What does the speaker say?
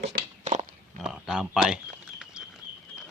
ตามไป